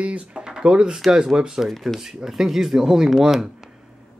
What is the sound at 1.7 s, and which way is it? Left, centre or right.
Speech, centre.